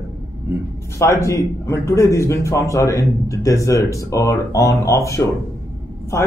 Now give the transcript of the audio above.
5G, I mean, today these wind farms are in the deserts or on offshore.